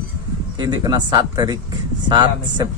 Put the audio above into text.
ᱛᱮᱦᱮᱧ ᱫᱚ ᱦᱩᱭᱩᱜ ᱠᱟᱱᱟ 7 ᱛᱟᱹᱨᱤᱠᱷ, 7